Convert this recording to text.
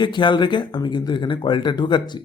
খেয়াল রেখে আমি কিন্তু এখানে কয়েলটা ঢোকাচ্ছি।